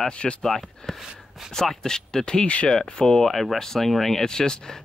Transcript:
That's just like, it's like the t-shirt for a wrestling ring. It's just